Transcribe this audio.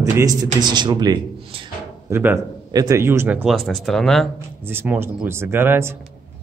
200 тысяч рублей. Ребят, это южная классная сторона. Здесь можно будет загорать.